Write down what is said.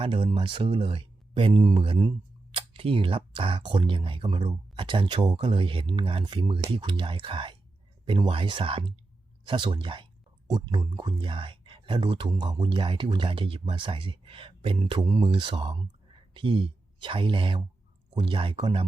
เดินมาซื้อเลย เป็นเหมือน ที่รับตาคนยังไงก็ไม่รู้ อาจารย์โชก็เลยเห็นงานฝีมือที่คุณยายขาย เป็นหวายสาร ซะส่วนใหญ่ อุดหนุนคุณยาย แล้วดูถุงของคุณยายที่คุณยายจะหยิบมาใส่สิ เป็นถุงมือสองที่ใช้แล้ว คุณยายก็นำ